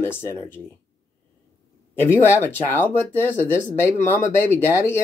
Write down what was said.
Energy. If you have a child with this, if this is baby mama, baby daddy